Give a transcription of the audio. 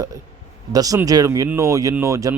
దర్శనం చేయడం ఎన్నో ఎన్నో జన్మ.